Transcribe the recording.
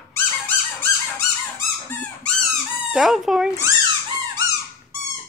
Throw it for him.